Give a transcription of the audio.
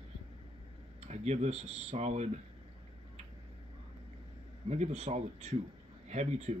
I give this a solid, I'm gonna give it a solid 2, heavy 2.